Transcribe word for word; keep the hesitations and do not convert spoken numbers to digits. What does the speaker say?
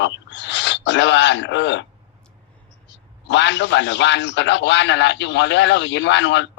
แล้วว่าอั่นเออ วานทุกบัดน่ะวานก็เราก็วานนั่นล่ะอยู่หัวเรือเราก็ยืนวานหัว